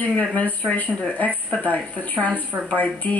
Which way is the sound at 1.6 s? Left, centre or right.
Left.